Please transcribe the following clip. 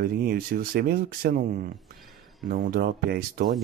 Se você, mesmo que você não drop a Stone.